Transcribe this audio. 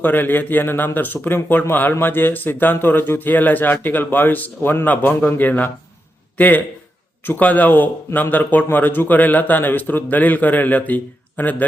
કરેલી હતી અને નામદાર સુપ્રીમ કોર્ટમાં હાલમાં જે સિદ્ધાંતો રજૂ થયેલા છે આર્ટિકલ 22(1)ના ભંગ અંગેના, તે ચુકાદાઓ નામદાર કોર્ટમાં રજૂ કરેલા હતા અને વિસ્તૃત દલીલ કરેલી હતી અને.